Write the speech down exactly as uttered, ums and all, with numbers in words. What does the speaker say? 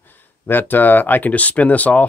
that, uh, I can just spin this off.